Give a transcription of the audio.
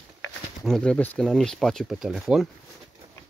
Mă grăbesc că n-am nici spațiu pe telefon.